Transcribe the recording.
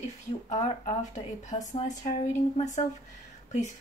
If you are after a personalized tarot reading with myself, please